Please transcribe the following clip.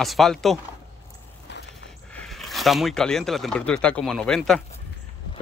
Asfalto. Está muy caliente, la temperatura está como a 90.